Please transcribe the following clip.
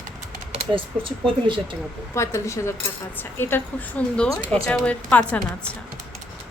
Price পড়ছে 45,000 টাকা আপু। 45,000 টাকা। আচ্ছা, এটা খুব সুন্দর। এটা ওয়েট 5 আনা। আচ্ছা।